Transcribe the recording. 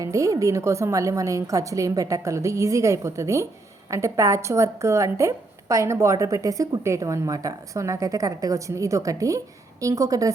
అండి. దీనికోసం మళ్ళీ మనం ఏం ఖర్చులు ఏం పెట్టక్కర్లేదు, ఈజీగా అయిపోతుంది. అంటే ప్యాచ్ వర్క్ అంటే పైన బార్డర్ పెట్టేసి కుట్టేయటం అనమాట. సో నాకైతే కరెక్ట్గా వచ్చింది. ఇది ఒకటి. ఇంకొక డ్రెస్.